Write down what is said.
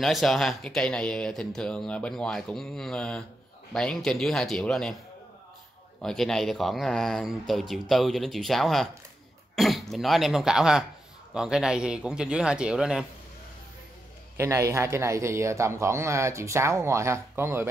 Nói sơ ha, cái cây này thường thường bên ngoài cũng bán trên dưới 2 triệu đó anh em. Rồi cây này thì khoảng từ 1,4 triệu cho đến 1,6 triệu ha. Mình nói anh em tham khảo ha. Còn cây này thì cũng trên dưới 2 triệu đó anh em. Cây này, hai cây này thì tầm khoảng 1,6 triệu ở ngoài ha. Có người.